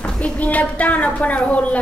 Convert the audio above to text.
We've been looked down upon our whole life.